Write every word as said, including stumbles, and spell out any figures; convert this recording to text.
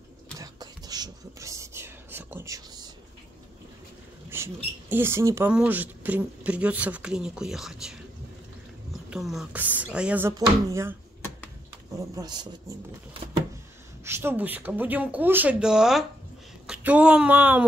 Так, это что выбросить? Закончилось. В общем, если не поможет, при, придется в клинику ехать. Вот Макс. А я запомню, я выбрасывать не буду. Что, Буська, будем кушать, да? Кто маму?